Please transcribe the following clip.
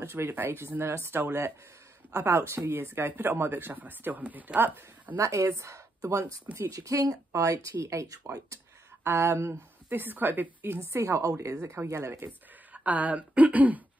To read it for ages, and then I stole it about 2 years ago, put it on my bookshelf, and I still haven't picked it up. And that is The Once and Future King by T.H. White. This is quite a big, you can see how old it is, look how yellow it is.